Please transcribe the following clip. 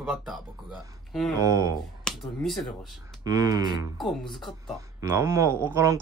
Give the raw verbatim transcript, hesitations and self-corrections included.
バッター僕が。うん。おう。ちょっと見せてほしい。うん。結構難かった。あんま分からん。